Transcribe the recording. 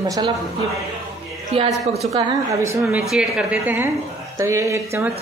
मसाला प्याज पक चुका है, अब इसमें मिर्ची ऐड कर देते हैं। तो ये एक चम्मच।